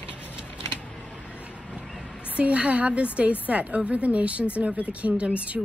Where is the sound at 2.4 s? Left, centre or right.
Right.